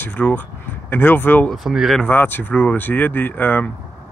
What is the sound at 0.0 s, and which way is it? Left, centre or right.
Speech, left.